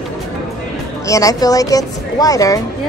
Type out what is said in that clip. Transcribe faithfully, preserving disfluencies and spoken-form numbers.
And I feel like it's wider.